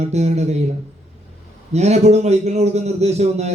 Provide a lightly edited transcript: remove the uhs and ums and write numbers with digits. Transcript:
നാട്ടുകാരുടെ കയ്യിലാണ്. ഞാനെപ്പോഴും മൈക്കിളിന് കൊടുക്കുന്ന നിർദ്ദേശം ഒന്നായിരുന്നു.